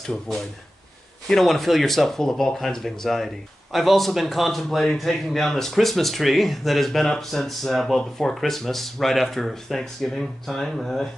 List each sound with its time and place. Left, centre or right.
1.2 s a man's voice: centre